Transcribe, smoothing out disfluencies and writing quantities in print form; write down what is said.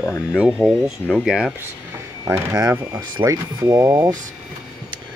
There are no holes, no gaps. I have a slight flaws.